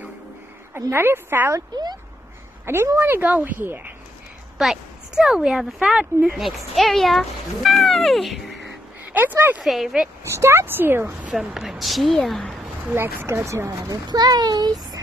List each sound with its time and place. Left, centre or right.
0.7 s a woman's voice: right
2.6 s a woman's voice: right
4.6 s speech: centre
9.1 s speech: right
9.6 s speech: centre
10.2 s speech: right
11.3 s speech: centre
12.9 s speech: right
14.0 s speech: right